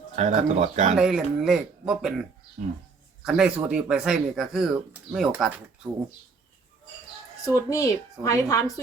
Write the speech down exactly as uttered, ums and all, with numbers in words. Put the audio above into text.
ใช้ได้ตลอดกาล คนใดเล่นเลขบ่เป็น อืม คันได้สูตรนี้ไปใส่นี่ก็คือมีโอกาสถูกสูง สูตรนี่ไผถาม